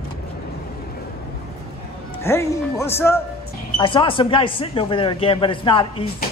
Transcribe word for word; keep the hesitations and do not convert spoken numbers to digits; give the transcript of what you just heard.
Hey, what's up? I saw some guy sitting over there again, but it's not, he's,